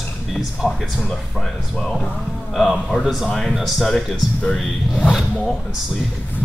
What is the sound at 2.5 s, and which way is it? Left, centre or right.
Speech, centre.